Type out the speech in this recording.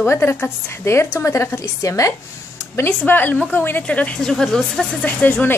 وطريقه التحضير ثم طريقه الاستعمال. بالنسبة للمكونات اللي غتحتاجوا في هذه الوصفة، ستحتاجون.